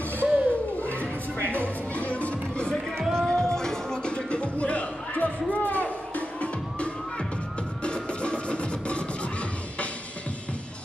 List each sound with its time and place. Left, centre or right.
0.2 s a sound: right
0.7 s music: left
3.1 s music: centre